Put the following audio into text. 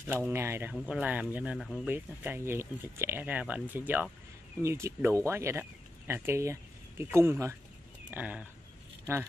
Lâu ngày rồi không có làm cho nên là không biết nó cây gì. Anh sẽ chẻ ra và anh sẽ giót như chiếc đũa vậy đó. À, cây cung hả? À ha.